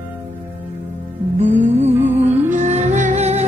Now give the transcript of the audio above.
Bunga.